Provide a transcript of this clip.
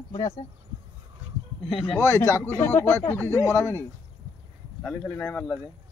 ବଢ଼ିଆ ସେ। ଓଏ, ଚାକୁ ସଙ୍ଗେ କୁଆ ଖୁଜି ଯେ ମରାବେ ନି। ତାଲି ଫାଲି ନାଇଁ ମାରଲା ଯେ।